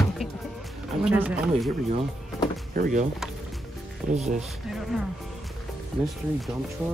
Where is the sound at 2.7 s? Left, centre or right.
Right.